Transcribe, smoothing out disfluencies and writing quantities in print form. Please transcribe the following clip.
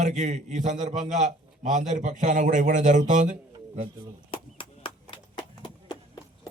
వారికి ఈ సందర్భంగా మా అందరి పక్షాన కూడా ఇవ్వడం జరుగుతోంది.